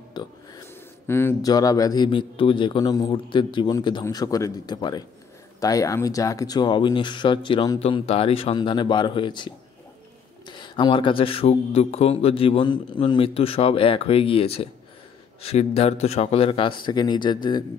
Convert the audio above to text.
জরা ব্যাধি মৃত্যু যে কোনো মুহূর্তে জীবনকে ধ্বংস করে দিতে পারে। তাই আমি যা কিছু অবিনশ্বর চিরন্তন তারই সন্ধানে বার হয়েছি। আমার কাছে সুখ দুঃখ জীবন মৃত্যু সব এক হয়ে গিয়েছে। সিদ্ধার্থ সকলের কাছ থেকে নিজেদের।